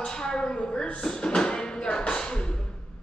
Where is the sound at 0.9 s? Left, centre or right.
Left.